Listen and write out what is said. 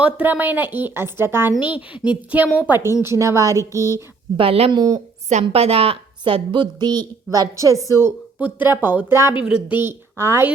స్తోత్రమైన ఈ అష్టకాన్ని నిత్యము పఠించిన వారికి బలము, సంపద, సద్బుద్ధి, వర్చస్సు, పుత్ర పౌత్రాభివృద్ధి, ఆయు.